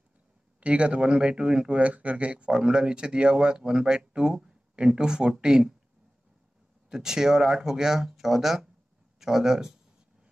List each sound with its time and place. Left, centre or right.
0.6 s speech: right
6.9 s speech: centre